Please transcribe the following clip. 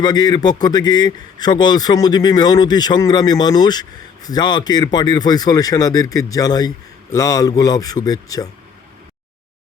বিভাগের পক্ষ থেকে সকল শ্রমজীবী মেহনতি সংগ্রামী মানুষ জাকের পার্টির ফয়সল সেনাদেরকে জানাই লাল গোলাপ শুভেচ্ছা।